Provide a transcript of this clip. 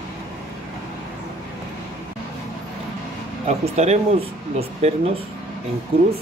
Ajustaremos los pernos en cruz.